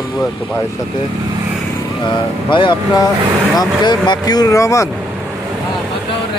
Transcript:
একটা ভাইয়ের সাথে। ভাই, আপনার নাম কে? মাকিউর রহমান।